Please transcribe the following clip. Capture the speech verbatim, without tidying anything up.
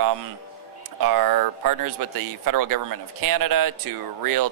From our partners with the federal government of Canada to Real.